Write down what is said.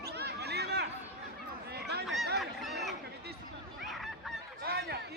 Аліна! Даня, Даня, Сидорука, іди сюди. Даня,